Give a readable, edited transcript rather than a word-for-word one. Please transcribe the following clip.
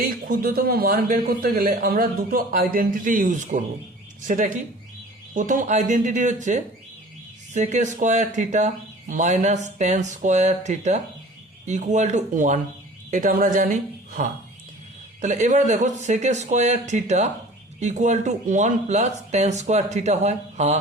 এই ক্ষুদ্রতম মান বের করতে গেলে আমরা দুটো আইডেন্টিটি ইউজ করব। সেটা কি? প্রথম আইডেন্টিটি হচ্ছে sec square theta minus tan square theta equal to 1, এটা আমরা জানি। হ্যাঁ, তাহলে এবার দেখো, sec square theta equal to 1 plus tan square theta হয়। হ্যাঁ।